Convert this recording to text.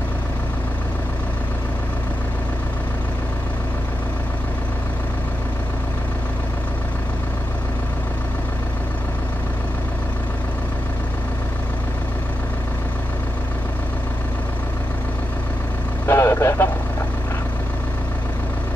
Kaster.